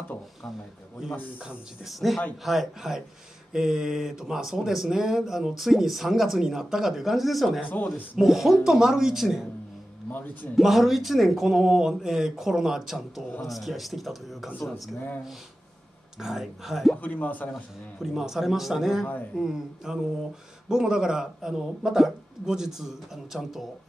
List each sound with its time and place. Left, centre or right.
1.9 s speech: centre
10.5 s speech: centre
16.2 s speech: centre
16.9 s a man's voice: left
18.0 s speech: centre